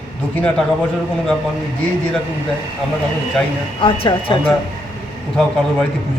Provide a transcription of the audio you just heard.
দক্ষিণা টাকা পয়সার কোনো ব্যাপার নেই, যে যেরকম দেয়, আমরা কাউকে চাই না। আচ্ছা আচ্ছা। আমরা কোথাও কারোর বাড়িতে পুজো।